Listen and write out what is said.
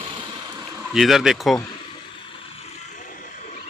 इधर देखो।